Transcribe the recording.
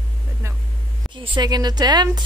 But no. Okay, second attempt.